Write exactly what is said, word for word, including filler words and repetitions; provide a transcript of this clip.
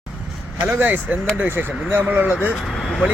Hello guys, എന്തുണ്ട് വിശേഷം? ഇന്ന് നമ്മളുള്ളത് കുമളി.